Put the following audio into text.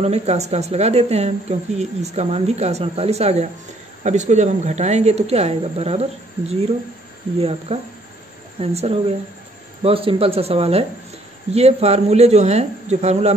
में कास कास लगा देते हैं क्योंकि इसका मान भी कास 48 आ गया। अब इसको जब हम घटाएंगे तो क्या आएगा, बराबर 0। ये आपका आंसर हो गया। बहुत सिंपल सा सवाल है। ये फार्मूले जो हैं, जो फार्मूला।